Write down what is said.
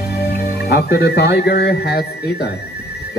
After the tiger has eaten,